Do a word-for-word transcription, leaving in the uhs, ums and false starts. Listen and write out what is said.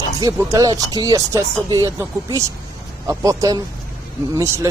Dwie buteleczki jeszcze sobie jedno kupić, a potem myślę,